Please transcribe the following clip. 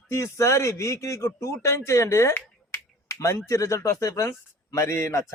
ప్రతిసారి వీక్లీకి 2 టైమ్స్ చేయండి, మంచి రిజల్ట్ వస్తాయి ఫ్రెండ్స్. మరి నా